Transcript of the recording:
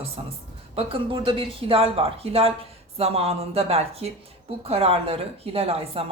Bakın burada bir hilal var. Hilal zamanında belki bu kararları hilal ay zamanında.